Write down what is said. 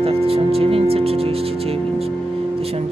Latach 1939.